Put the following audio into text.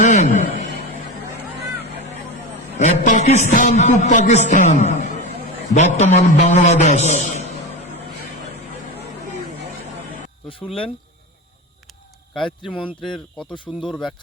Pakistan, Pub Pakistan, bortoman Bangladesh. তো শুনলেন গায়ত্রী মন্ত্রের কত সুন্দর ব্যাখ্যা।